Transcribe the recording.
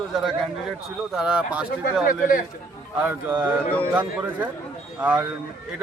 যারা ক্যান্ডিডেট ছিল তারা 5টিতে অলরেডি আর যোগদান করেছে। আর এটা।